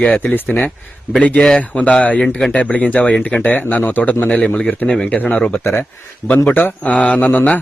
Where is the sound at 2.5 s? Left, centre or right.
Left.